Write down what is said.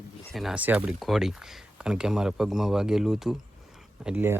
છે ને આ છે આપણી ઘોડી, કારણ કે અમારા પગમાં વાગેલું હતું એટલે.